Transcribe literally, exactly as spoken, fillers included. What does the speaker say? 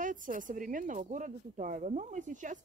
Современного города Тутаева. Но мы сейчас